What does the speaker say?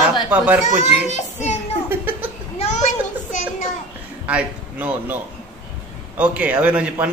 ಅಪ್ಪ ಬರ್ಪುಜಿ. ಆಯ್ತು, no no. Okay, ಅವೇನೊಂಜಿ.